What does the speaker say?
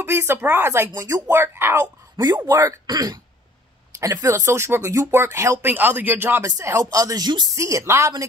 Be surprised. Like when you work out, when you work in the field of social work, you work helping others, your job is to help others. You see it live and